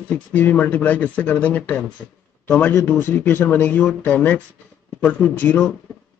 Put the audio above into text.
6 की भी मल्टीप्लाई किससे कर देंगे, 10 से। तो हमारी जो दूसरी इक्वेशन बनेगी वो 10x equal to 0।